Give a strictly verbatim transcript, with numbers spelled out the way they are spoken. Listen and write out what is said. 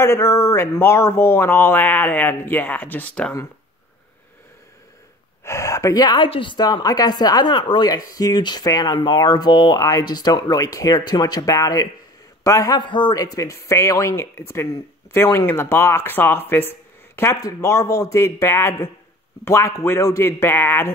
Predator and Marvel and all that, and yeah, just, um... But yeah, I just, um, like I said, I'm not really a huge fan of Marvel. I just don't really care too much about it. But I have heard it's been failing. It's been failing in the box office. Captain Marvel did bad. Black Widow did bad.